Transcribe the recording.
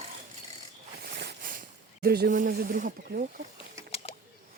Друзі, у мене вже друга покльовка.